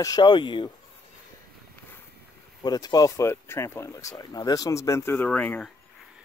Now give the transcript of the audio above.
Show you what a 12-foot trampoline looks like. Now this one's been through the ringer.